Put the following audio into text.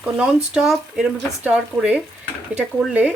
Non stop এরমভাবে star করে এটা করলে।